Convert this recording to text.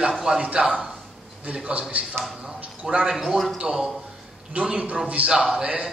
La qualità delle cose che si fanno, cioè curare molto, non improvvisare.